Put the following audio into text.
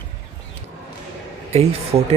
এই ফোর্টে।